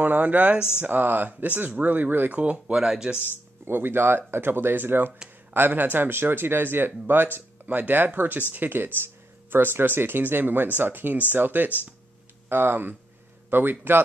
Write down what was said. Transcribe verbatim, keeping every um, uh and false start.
Going on, guys? Uh, this is really, really cool what I just, what we got a couple days ago. I haven't had time to show it to you guys yet, but my dad purchased tickets for us to go see a Kings game. We went and saw Kings Celtics. Um, but we got